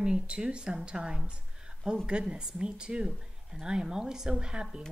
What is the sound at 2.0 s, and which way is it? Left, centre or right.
A woman's voice, right.